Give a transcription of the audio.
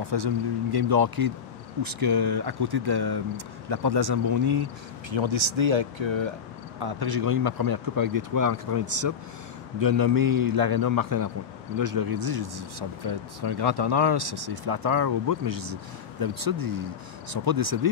On faisait une game de hockey à côté de la porte de la Zamboni. Puis ils ont décidé, après que j'ai gagné ma première coupe avec Détroit en 97, de nommer l'aréna Martin Lapointe. Là, je leur ai dit, j'ai dit, c'est un grand honneur, c'est flatteur au bout, mais j'ai dit, d'habitude, ils ne sont pas décédés.